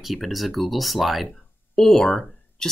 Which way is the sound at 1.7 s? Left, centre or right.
Centre.